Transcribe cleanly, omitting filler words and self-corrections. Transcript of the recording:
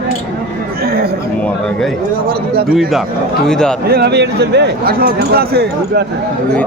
মরা গাই, দুই দাঁত। দুই দাঁত। দুই।